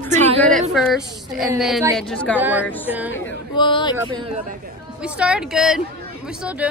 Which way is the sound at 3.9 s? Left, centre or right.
Centre.